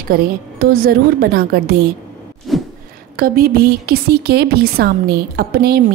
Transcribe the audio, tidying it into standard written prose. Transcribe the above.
करें तो ज़रूर बना कर दें। कभी भी किसी के भी सामने अपने।